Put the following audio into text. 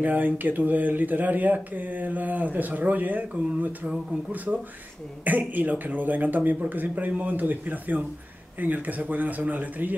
Inquietudes literarias que las desarrolle con nuestro concurso, y los que no lo tengan también, porque siempre hay un momento de inspiración en el que se pueden hacer unas letrillas.